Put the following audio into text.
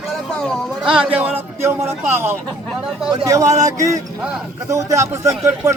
हा, देवाला, देव मला पावावं. पण देवाला की कसं होते, आपण संकट पडलं.